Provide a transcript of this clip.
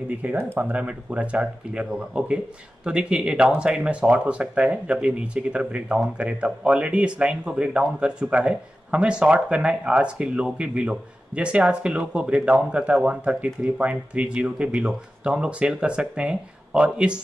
दिखेगा, 15 मिनट पूरा chart clear होगा। ओके, तो देखिए ये डाउन साइड में शॉर्ट हो सकता है जब ये नीचे की तरफ ब्रेक डाउन करे तब। ऑलरेडी इस लाइन को ब्रेक डाउन कर चुका है, हमें शॉर्ट करना है आज के लो के बिलो। जैसे आज के लो को ब्रेक डाउन करता है 133.30 के बिलो तो हम लोग सेल कर सकते हैं। और इस